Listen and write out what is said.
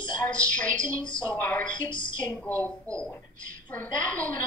Are straightening so our hips can go forward. From that moment